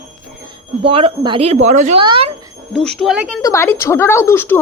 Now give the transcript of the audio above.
বাড়ির বড়জন দুষ্টু হলে কিন্তু বাড়ির ছোটরাও দুষ্টু।